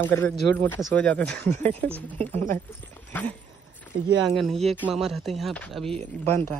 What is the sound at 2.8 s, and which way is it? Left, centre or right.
Speech, centre.